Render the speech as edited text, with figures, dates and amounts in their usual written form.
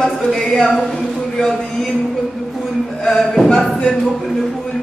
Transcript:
مسؤولية، ممكن نكون رياضيين، ممكن نكون بنمثل، ممكن نكون.